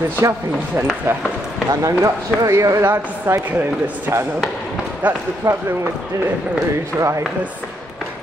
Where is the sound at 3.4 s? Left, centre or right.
Right.